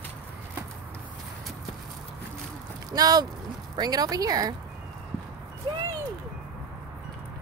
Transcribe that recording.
No, bring it over here. Yay!